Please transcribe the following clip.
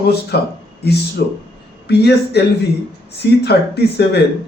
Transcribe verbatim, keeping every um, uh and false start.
সংস্থা ISRO P S L V C thirty seven.